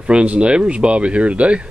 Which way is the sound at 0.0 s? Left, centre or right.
Right.